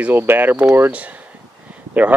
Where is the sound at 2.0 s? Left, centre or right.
Right.